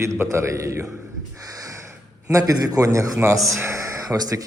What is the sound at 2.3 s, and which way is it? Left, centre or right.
A man's voice, right.